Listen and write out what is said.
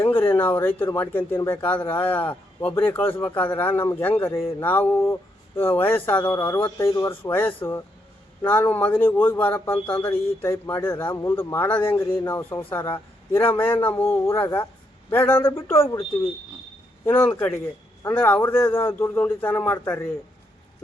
ಹೆಂಗೆ ರೀ ನಾವು ರೈತರು ಮಾಡ್ಕೊಂಡು ತಿನ್ಬೇಕಾದ್ರೆ, ಒಬ್ರಿಗೆ ಕಳಿಸ್ಬೇಕಾದ್ರೆ ನಮ್ಗೆ ಹೆಂಗೆ ರೀ? ನಾವು ವಯಸ್ಸಾದವ್ರು, 65 ವರ್ಷ ವಯಸ್ಸು. ನಾನು ಮಗನಿಗೆ ಹೋಗಿ ಬಾರಪ್ಪ ಅಂತಂದ್ರೆ ಈ ಟೈಪ್ ಮಾಡಿದ್ರೆ ಮುಂದೆ ಮಾಡೋದು ಹೆಂಗೆ ರೀ ನಾವು ಸಂಸಾರ? ಇರಮೇ ನಮ್ಮ ಊರಾಗ ಬೇಡ ಅಂದ್ರೆ ಬಿಟ್ಟು ಹೋಗ್ಬಿಡ್ತೀವಿ ಇನ್ನೊಂದು ಕಡೆಗೆ. ಅಂದ್ರೆ ಅವ್ರದ್ದೇ ದುಡ್ಡು ದುಂಡಿತನ ಮಾಡ್ತಾರೆ ರೀ.